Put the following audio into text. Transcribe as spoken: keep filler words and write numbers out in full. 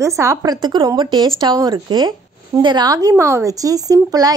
சாப்பிட்றதுக்கு ரொம்ப டேஸ்ட்டாகவும் இருக்குது. இந்த ராகி மாவை வச்சு சிம்பிளாக